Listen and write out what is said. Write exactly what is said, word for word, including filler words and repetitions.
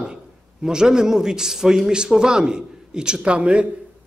Możemy mówić swoimi słowami i czytamy.